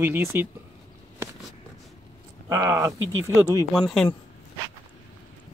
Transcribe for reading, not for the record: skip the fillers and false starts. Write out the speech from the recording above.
Release it. A bit difficult to do with one hand.